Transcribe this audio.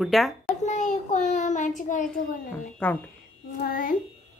गुड्डा. नाही, कोणाला मॅच करायचं कोणाला. काउंट. 1.